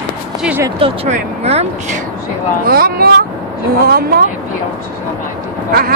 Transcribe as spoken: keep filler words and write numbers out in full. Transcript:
Čiže to, čo je mrmč, mama, mama. Aha.